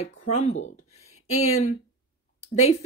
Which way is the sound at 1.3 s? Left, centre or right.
Left.